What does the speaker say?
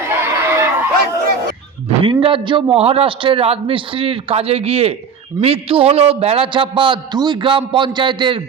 ভিন রাজ্য মহারাষ্ট্রের রাজমিস্ত্রির কাজে গিয়ে মৃত্যু হলো বেড়াচাপা 2 গ্রাম পঞ্চায়েতের।